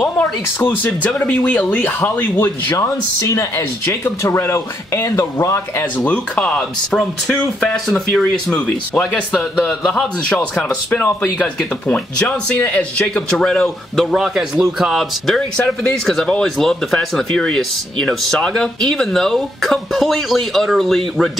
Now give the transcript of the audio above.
Walmart exclusive WWE Elite Hollywood John Cena as Jakob Toretto and The Rock as Luke Hobbs from two Fast and the Furious movies. Well, I guess the Hobbs and Shaw is kind of a spin-off, but you guys get the point. John Cena as Jakob Toretto, The Rock as Luke Hobbs. Very excited for these because I've always loved the Fast and the Furious, you know, saga, even though completely, utterly